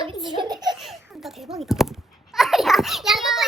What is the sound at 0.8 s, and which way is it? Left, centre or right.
Babbling, centre.